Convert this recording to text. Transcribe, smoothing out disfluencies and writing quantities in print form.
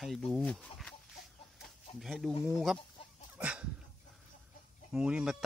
ให้ดูงูครับ งูนี่มา